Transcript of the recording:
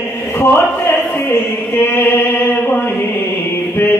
खोटे सिक्के वहीं पे।